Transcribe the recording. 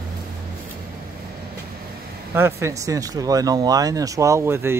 Everything seems to be going online as well with the